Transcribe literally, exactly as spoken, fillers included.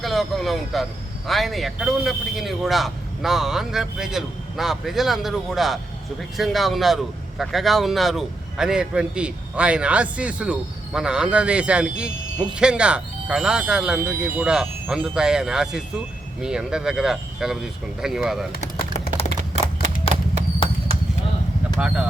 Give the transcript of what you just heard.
లోకంలో ఉంటారు. ఆయన ఎక్కడ ఉన్నప్పటికీ కూడా నా ఆంధ్ర ప్రజలు, నా ప్రజలందరూ కూడా సుభిక్షంగా ఉన్నారు, చక్కగా ఉన్నారు అనేటువంటి ఆయన ఆశీస్సులు మన ఆంధ్రదేశానికి, ముఖ్యంగా కళాకారులందరికీ కూడా అందుతాయని ఆశిస్తూ మీ అందరి దగ్గర సెలవు తీసుకుని ధన్యవాదాలు. పాట.